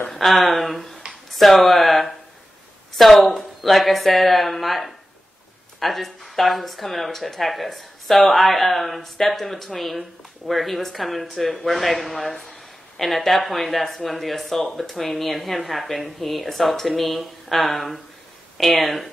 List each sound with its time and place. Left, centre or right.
0.2 s speech: centre